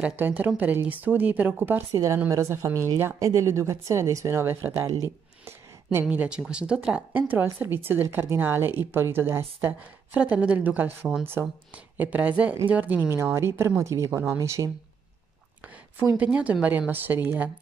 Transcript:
A interrompere gli studi per occuparsi della numerosa famiglia e dell'educazione dei suoi nove fratelli. Nel 1503 entrò al servizio del cardinale Ippolito d'Este, fratello del duca Alfonso, e prese gli ordini minori per motivi economici. Fu impegnato in varie ambascerie.